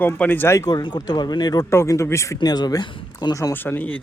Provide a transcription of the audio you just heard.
Company যাই করেন করতে পারবেন। এই রোডটাও কিন্তু 20 ফিট নিয়ে যাবে, কোনো সমস্যা নেই। এই।